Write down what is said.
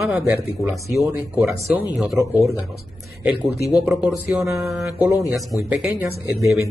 De articulaciones, corazón y otros órganos. El cultivo proporciona colonias muy pequeñas de